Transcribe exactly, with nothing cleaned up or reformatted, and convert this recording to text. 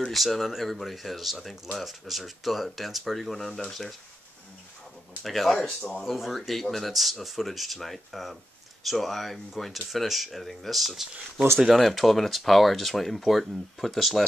thirty-seven. Everybody has, I think, left. Is there still a dance party going on downstairs? Mm, probably. I got like Fire's still on. Over eight minutes of footage tonight. Um, so I'm going to finish editing this. It's mostly done. I have twelve minutes of power. I just want to import and put this last.